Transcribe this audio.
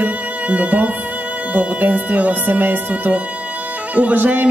Любов, благоденствие в семейството. Уважаеми